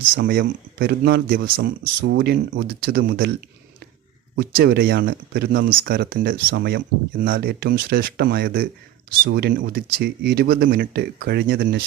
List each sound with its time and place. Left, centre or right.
0.1 s speech: right
4.4 s speech: right